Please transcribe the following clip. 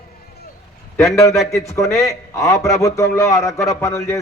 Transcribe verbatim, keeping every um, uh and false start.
Tender దక్కించుకొని ఆ ప్రభుత్వంలో అరకొర పనులు చేసి.